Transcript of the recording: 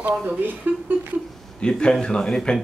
All the way. Did it pan or not? Any pan?